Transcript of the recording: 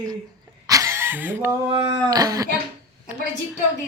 এ বাবা। একবারে জিপটাও দিয়ে।